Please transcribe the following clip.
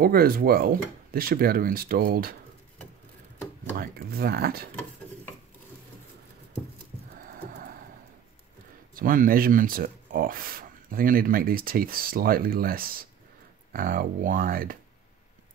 All goes well, this should be able to be installed like that. So my measurements are off. I think I need to make these teeth slightly less wide.